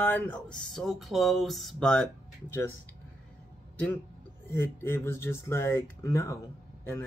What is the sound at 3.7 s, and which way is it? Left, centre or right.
Speech, centre.